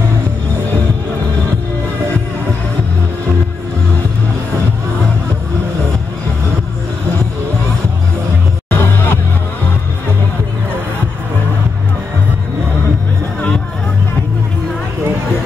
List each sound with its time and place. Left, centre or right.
8.6 s music: left